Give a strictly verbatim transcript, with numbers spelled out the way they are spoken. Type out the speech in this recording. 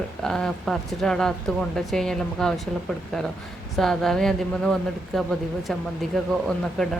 പറിച്ചിട്ട് അവിടെ അകത്ത് കൊണ്ടുവച്ച് കഴിഞ്ഞാൽ നമുക്ക് ആവശ്യമുള്ളപ്പോൾ എടുക്കാമല്ലോ. സാധാരണ ഞാൻ അതിന്മേൽ വന്നെടുക്കുക പതിവ്, ചമ്മന്തിക്കൊക്കെ ഒന്നൊക്കെ ഇടണം.